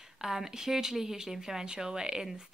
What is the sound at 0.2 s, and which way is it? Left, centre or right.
A woman's voice, centre.